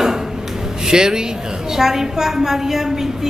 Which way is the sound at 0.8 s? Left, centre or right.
Right.